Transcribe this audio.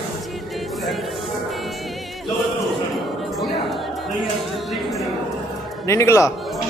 नहीं निकला।